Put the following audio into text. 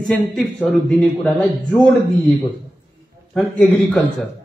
इन्सेन्टिभ्सहरू दिने कुरालाई जोड दिइएको छ। एग्रिकल्चर।